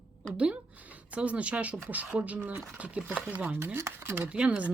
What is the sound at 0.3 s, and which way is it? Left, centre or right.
Speech, centre.